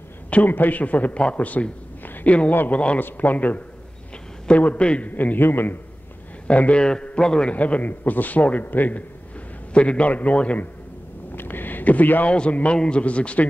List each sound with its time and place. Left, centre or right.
0.3 s a man's voice: left
3.0 s a man's voice: left
5.1 s a man's voice: left
6.4 s speech: left
6.8 s a man's voice: centre
7.5 s a man's voice: left
9.8 s a man's voice: left
11.3 s a sound: left
12.4 s a man's voice: left